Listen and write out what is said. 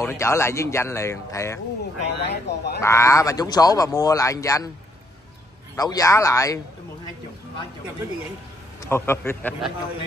Nó trở lại với danh liền thiệt. Bà trúng số bà mua lại danh, đấu giá lại. Cái gì vậy? Thôi.